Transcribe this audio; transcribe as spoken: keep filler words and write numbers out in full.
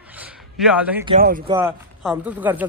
ये हाल देखिए क्या हो चुका है। हम तो घर।